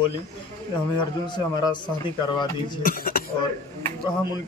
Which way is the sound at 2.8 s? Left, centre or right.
Left.